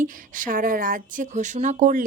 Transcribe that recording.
সারা রাজ্যে ঘোষণা করলেন।